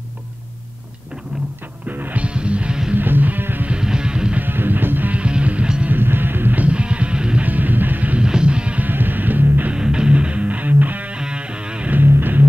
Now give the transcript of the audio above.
(no speech)